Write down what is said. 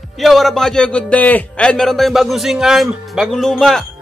Yo, what up mga Choy? Good day! Ayan, meron tayong bagong swing arm, bagong luma.